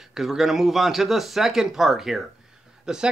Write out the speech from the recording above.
because we're going to move on to the second part here. The